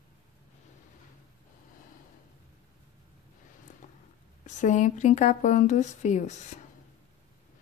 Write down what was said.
Sempre encapando os fios.